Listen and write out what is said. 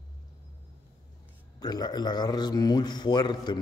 El agarre es muy fuerte.